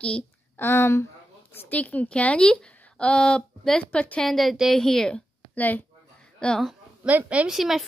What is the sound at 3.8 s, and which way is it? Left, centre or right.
Speech, left.